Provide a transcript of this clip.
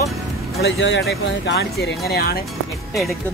നമ്മൾ ജിജോ ചേട്ടാ ഇപ്പോൾ കാണിച്ചു തരും എങ്ങനെയാണ് കെട്ടെടുക്കുന്നത്.